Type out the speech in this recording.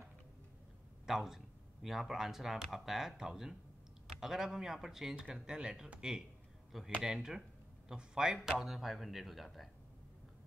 1000। यहाँ पर आंसर आपका आया 1000। अगर अब हम यहाँ पर चेंज करते हैं लेटर ए, तो हिट एंटर, तो 5500 हो जाता है।